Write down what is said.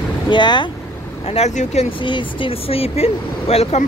Yeah, and as you can see, he's still sleeping. Welcome.